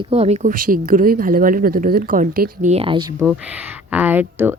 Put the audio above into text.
আমি খুব শীঘ্রই ভালো ভালো নতুন নতুন কন্টেন্ট নিয়ে আসবো। আর তো।